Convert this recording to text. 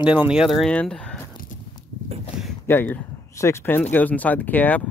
And then on the other end, you got your 6-pin that goes inside the cab.